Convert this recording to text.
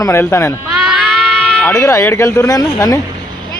మరి వెళ్తా నేను. అడుగురా ఏడికి వెళ్తురు నేను నన్ను.